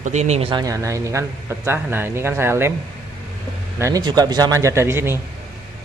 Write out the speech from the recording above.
Seperti ini misalnya. Nah, ini kan pecah. Nah, ini kan saya lem. Nah, ini juga bisa manjat dari sini.